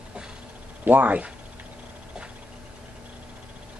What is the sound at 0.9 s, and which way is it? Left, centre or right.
Speech, right.